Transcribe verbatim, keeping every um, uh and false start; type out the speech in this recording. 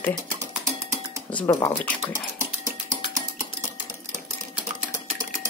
Збивалочкою.